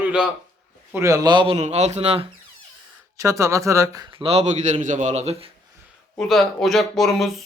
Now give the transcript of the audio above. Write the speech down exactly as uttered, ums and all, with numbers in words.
Buraya lavabonun altına çatal atarak lavabo giderimize bağladık. Burada ocak borumuz.